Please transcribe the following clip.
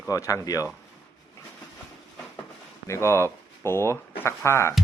ก็ช่างเดียว นี่ก็โป๊ซักผ้า